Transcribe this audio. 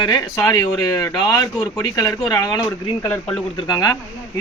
Sorry, ஒரு dark ஒரு பொடி கலருக்கு ஒரு அழகான ஒரு க்ரீன் கலர் பல்லு கொடுத்துருக்காங்க.